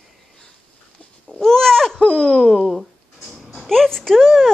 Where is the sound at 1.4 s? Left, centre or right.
Centre.